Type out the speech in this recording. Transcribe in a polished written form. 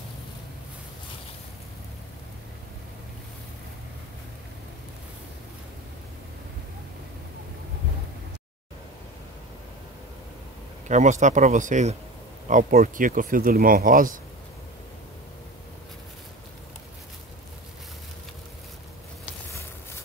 Quero mostrar para vocês a alporquia que eu fiz do limão rosa.